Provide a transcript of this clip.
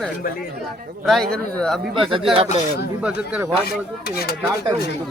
Try કરવી છે. આ બીબા સરકાર, આપણે બીબા સરકારે વાળ બાળ કરતી.